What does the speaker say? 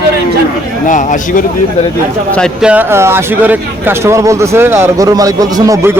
না, 80 করে দিন তাহলে দিন। 4টা 80 করে কাস্টমার বলতেছে, আর গরুর মালিক বলতেছে 90।